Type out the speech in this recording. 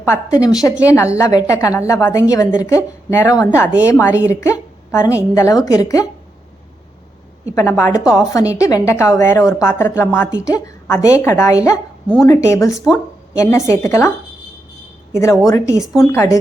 10 நிமிஷத்துலேயே நல்லா வெண்டைக்காய் நல்லா வதங்கி வந்திருக்கு. நிறம் வந்து அதே மாதிரி இருக்குது பாருங்கள், இந்த அளவுக்கு இருக்குது. இப்போ நம்ம அடுப்பை ஆஃப் பண்ணிவிட்டு வெண்டைக்காவை வேறு ஒரு பாத்திரத்தில் மாற்றிட்டு அதே கடாயில் 3 டேபிள் ஸ்பூன் எண்ணெய் சேர்த்துக்கலாம். இதில் 1 டீஸ்பூன் கடுகு.